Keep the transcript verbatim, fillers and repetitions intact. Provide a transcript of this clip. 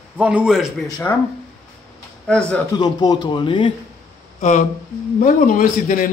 Van u es bé sem, ezzel tudom pótolni. Megmondom őszintén, én